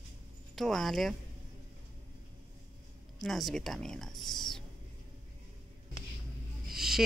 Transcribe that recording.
Toalha nas vitaminas.